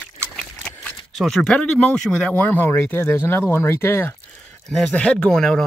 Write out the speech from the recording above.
So it's repetitive motion with that wormhole right there. There's another one right there. And there's the head going out on.